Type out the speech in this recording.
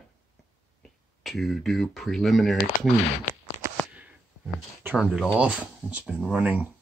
to do preliminary cleaning. I've turned it off. It's been running